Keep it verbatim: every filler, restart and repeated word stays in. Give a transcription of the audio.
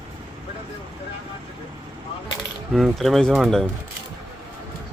ഉം, ഇത്രയും പൈസ വേണ്ടേ?